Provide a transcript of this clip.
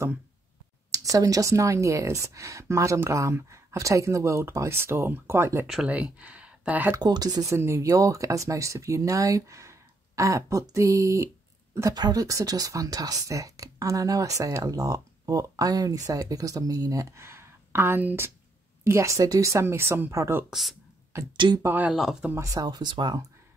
them. So in just 9 years, MadamGlam have taken the world by storm, quite literally. Their headquarters is in New York, as most of you know, but the products are just fantastic. And I know I say it a lot, but I only say it because I mean it. And yes, they do send me some products. I do buy a lot of them myself as well.